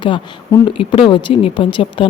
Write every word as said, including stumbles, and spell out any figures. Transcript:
ఉండు, ఇప్పుడే వచ్చి నీ పని చెప్తాను.